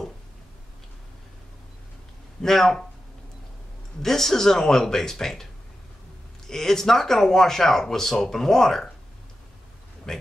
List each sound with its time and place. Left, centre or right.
2.4 s speech: centre
4.0 s speech: centre
10.1 s speech: centre